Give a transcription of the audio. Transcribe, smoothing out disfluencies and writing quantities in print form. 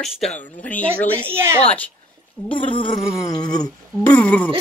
Stone when he released. Yeah. Watch.